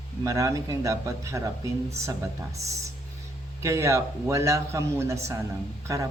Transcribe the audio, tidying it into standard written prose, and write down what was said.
Marami kang dapat harapin sa batas. Kaya wala ka muna sanang karapatan.